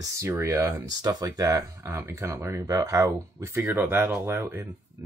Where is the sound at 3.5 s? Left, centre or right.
Right.